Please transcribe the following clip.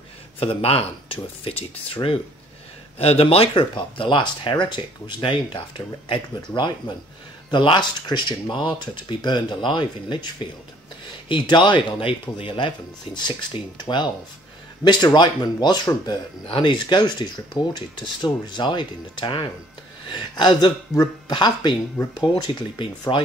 for the man to have fitted through. The micropub, The Last Heretic, was named after Edward Wrightman, the last Christian martyr to be burned alive in Lichfield. He died on April the 11th in 1612. Mr. Wrightman was from Burton, and his ghost is reported to still reside in the town. There have been reportedly been frightened.